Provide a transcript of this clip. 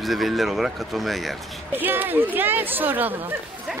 Bize veliler olarak katılmaya geldik. Gel gel soralım.